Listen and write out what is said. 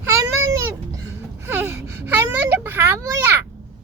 할머니, 할머니 바보야.